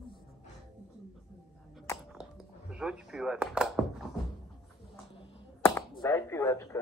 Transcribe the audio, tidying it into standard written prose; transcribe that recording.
Rzuć piłeczkę. Daj piłeczkę.